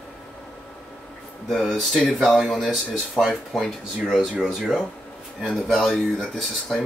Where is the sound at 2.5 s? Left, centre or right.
Centre.